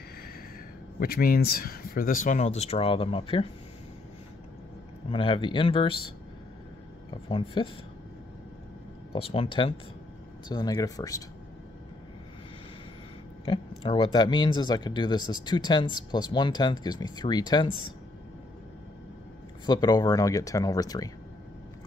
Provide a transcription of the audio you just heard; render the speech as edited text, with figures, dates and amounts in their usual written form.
Which means for this one, I'll just draw them up here. I'm going to have the inverse of 1/5 plus 1/10 to the negative first. Okay, or what that means is I could do this as 2/10 plus 1/10 gives me 3/10. Flip it over and I'll get 10 over 3.